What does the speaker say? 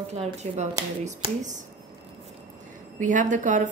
Clarity about Aries, please. We have the card of